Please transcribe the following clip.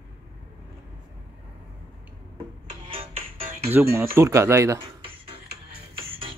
Rung mà nó tụt cả dây ra.